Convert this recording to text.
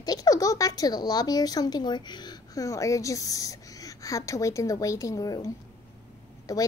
I think you'll go back to the lobby or something, or you just have to wait in the waiting room.